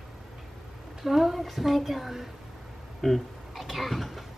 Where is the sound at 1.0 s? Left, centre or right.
Centre.